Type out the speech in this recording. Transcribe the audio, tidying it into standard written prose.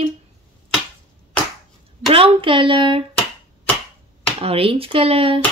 Brown color, orange color.